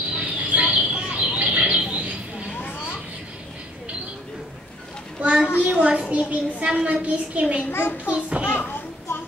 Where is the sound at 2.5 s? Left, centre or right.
Left.